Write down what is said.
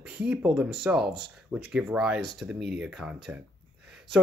People themselves which give rise to the media content. So